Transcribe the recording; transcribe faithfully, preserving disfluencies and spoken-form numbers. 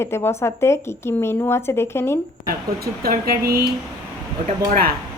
খেতে বসাতে। কি কি মেনু আছে দেখে নিন। কচুর তরকারি, ওটা বড়া।